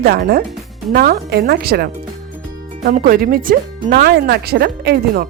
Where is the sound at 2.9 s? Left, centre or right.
Right.